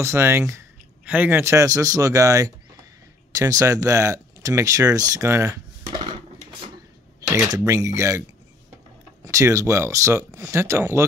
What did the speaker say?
Thing. How you gonna attach this little guy to inside that to make sure it's gonna? You get to bring you guy too as well. So that don't look.